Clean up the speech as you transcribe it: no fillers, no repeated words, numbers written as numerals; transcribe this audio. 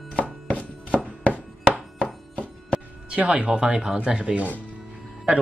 切好以后放在一旁暂时备用。